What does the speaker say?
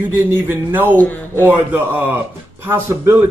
You didn't even know, or the possibility.